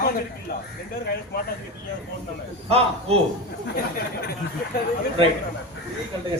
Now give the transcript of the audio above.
ரெண்டு பேரும் கையில ஸ்மார்ட் வாட்ச் வச்சிருக்கீங்க, ஃபோன் தானே? ஆ, ஓ, ரைட்.